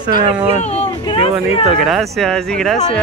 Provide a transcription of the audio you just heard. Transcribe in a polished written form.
Mi amor. Qué bonito, gracias y gracias.